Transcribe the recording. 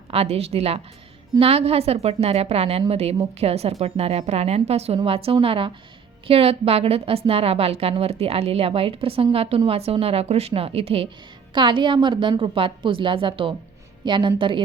आदेश दिला. नाग हा सरपटणाऱ्या प्राण्यांमध्ये मुख्य. सरपटणाऱ्या प्राण्यांपासून वाचवणारा, खेळत बागडत असणारा, बालकांवरती आलेल्या वाईट प्रसंगातून वाचवणारा कृष्ण इथे कालियामर्दन रूपात पूजला जातो. यानंतर.